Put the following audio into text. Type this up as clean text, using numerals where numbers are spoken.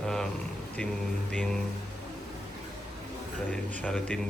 3 দিন, প্রায় 3.5।